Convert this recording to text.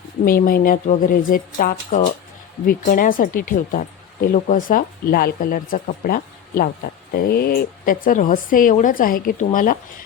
मे महिन्यात वगैरे जे ताक विकण्यासाठी ठेवतात, ते लोक असा लाल कलरचा कपडा लावतात. ते त्याचं रहस्य एवढंच आहे की तुम्हाला.